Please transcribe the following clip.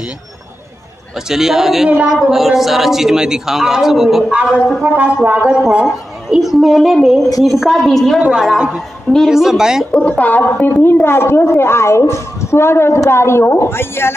और चलिए आगे और सारा चीज मैं दिखाऊंगा आप सबों को। आगंतुकों का स्वागत है। इस मेले में जीविका दीदियों द्वारा निर्मित उत्पाद विभिन्न राज्यों से आए स्वरोजगारियों।